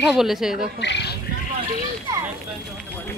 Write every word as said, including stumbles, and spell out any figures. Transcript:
বলেছে, দেখো।